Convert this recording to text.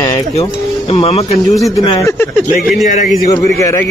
है क्यों? मामा कंजूस इतना है, लेकिन यार किसी को फिर कह रहा है।